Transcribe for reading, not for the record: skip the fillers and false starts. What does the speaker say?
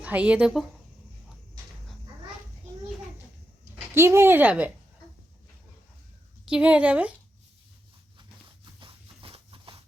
খাইয়ে দেবো। কি ভেঙে যাবে? কি ভেঙে যাবে?